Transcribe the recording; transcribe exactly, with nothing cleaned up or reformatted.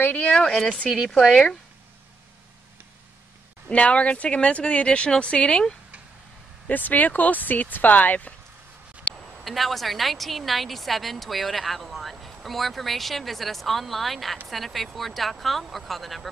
Radio and a C D player. Now we're gonna take a minute to look at the additional seating. This vehicle seats five. And that was our nineteen ninety-seven Toyota Avalon. For more information, visit us online at Santa Fe Ford dot com or call the number.